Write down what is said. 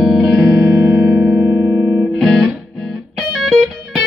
(no speech)